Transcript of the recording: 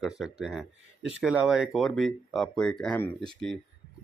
कर सकते हैं। इसके अलावा एक और भी आपको एक अहम इसकी।